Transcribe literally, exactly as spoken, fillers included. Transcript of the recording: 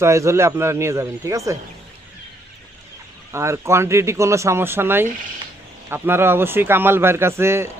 Choice হলে আপনারা নিয়ে যাবেন, ঠিক আছে? আর কোয়ান্টিটি কোনো সমস্যা নাই। আপনারা অবশ্যই কামাল ভাইয়ের কাছে।